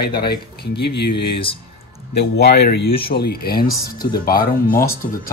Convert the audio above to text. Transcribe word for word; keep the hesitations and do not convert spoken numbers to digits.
That I can give you is the wire usually ends to the bottom most of the time.